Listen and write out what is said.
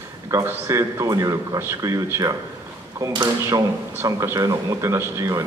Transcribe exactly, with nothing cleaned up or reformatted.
学生等による合宿誘致やコンベンション参加者へのおもてなし事業。